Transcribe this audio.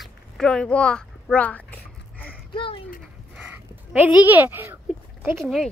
Throwing rock. Wait, you get? They can hear you.